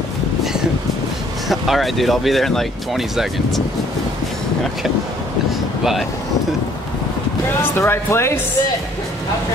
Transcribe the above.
All right, dude, I'll be there in like 20 seconds. Okay. Bye. It's the right place?